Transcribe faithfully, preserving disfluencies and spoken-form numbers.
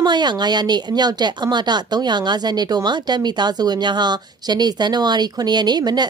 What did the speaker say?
မရငါးရာနှစ်အမြောက်တပ်အမတသုံးရာငါးဆယ့်နှစ်တို့မှတပ်မိသားစုဝင်များဟာယနေ့ဇန်နဝါရီခုနစ်ရက်နေ့မနက်